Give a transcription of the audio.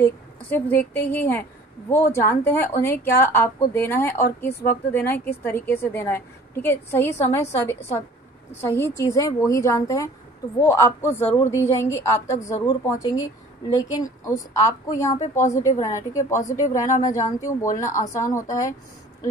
सिर्फ देखते ही हैं, वो जानते हैं उन्हें क्या आपको देना है और किस वक्त देना है, किस तरीके से देना है, ठीक है। सही समय सब सही चीज़ें वो ही जानते हैं, तो वो आपको ज़रूर दी जाएंगी, आप तक ज़रूर पहुंचेंगी। लेकिन उस आपको यहाँ पे पॉजिटिव रहना है, ठीक है। पॉजिटिव रहना मैं जानती हूँ बोलना आसान होता है।